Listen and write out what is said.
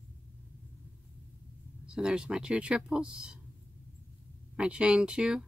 So there's my 2 triples, my chain 2.